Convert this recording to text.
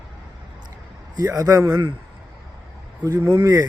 이 아담은 우리 몸 위에.